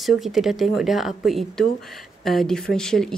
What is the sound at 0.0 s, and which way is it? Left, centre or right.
Speech, centre.